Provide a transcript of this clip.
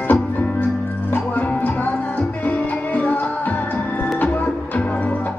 Guantanamera.